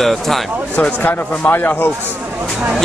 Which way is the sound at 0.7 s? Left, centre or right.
Left.